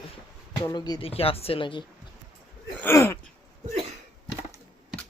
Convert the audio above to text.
চলো গিয়ে দেখি আসছে নাকি।